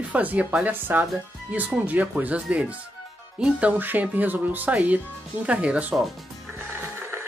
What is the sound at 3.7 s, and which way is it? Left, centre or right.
Speech, right.